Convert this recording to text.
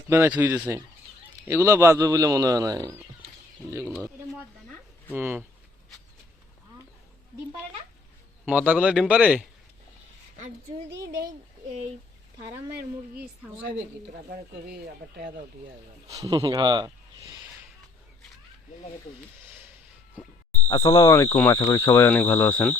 বানায় থুই দিছে, এগুলো বাঁচবে বলে মনে হয় না যেগুলো। এটা মদ্দা না? হুম। ডিম পারে না? মদ্দাগুলো ডিম পারে। আর যদি দেই এই ফার্মের মুরগি ছাওয়া। হ্যাঁ। আসসালামু আলাইকুম, আশা করি সবাই অনেক ভালো আছেন।